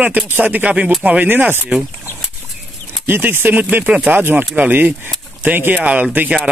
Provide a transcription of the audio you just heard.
Plantei um saco de capim bufa uma vez, nem nasceu. E tem que ser muito bem plantado, João, aquilo ali. Tem que arar.